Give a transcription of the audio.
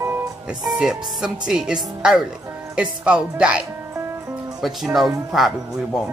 Let's sip some tea. It's early. It's 4 day. But you know, you probably won't.